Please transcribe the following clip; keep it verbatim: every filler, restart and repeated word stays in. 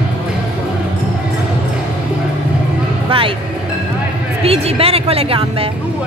Vai. Spingi bene con le gambe.